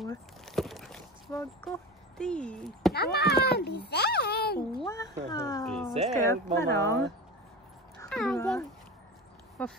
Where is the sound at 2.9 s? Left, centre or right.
Left.